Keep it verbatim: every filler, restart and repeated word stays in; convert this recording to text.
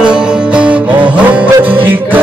मोहब्बत की।